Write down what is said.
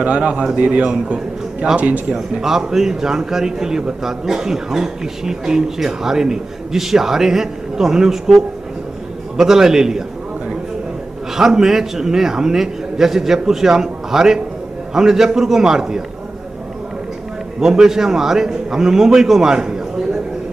करारा हार दे दिया उनको, क्या चेंज किया आपने? आपकी जानकारी के लिए बता दूं कि हम किसी टीम से हारे नहीं, जिससे हारे हैं तो हमने उसको बदला ले लिया। हर मैच में हमने, जैसे जयपुर से हम हारे, हमने जयपुर को मार दिया, बॉम्बे से हम हारे, हमने मुंबई को मार दिया।